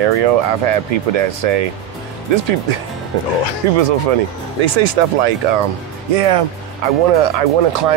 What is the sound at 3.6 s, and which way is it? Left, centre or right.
Speech, right.